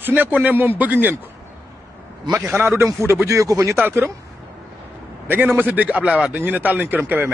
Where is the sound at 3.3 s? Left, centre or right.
Right.